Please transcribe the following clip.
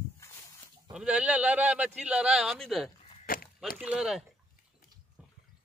حميد هلا لارائي، مڇي لارائي، حميد مڇي لارائي.